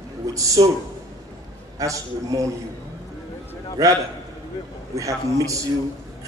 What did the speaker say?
With sorrow as we mourn you. Rather, we have missed you.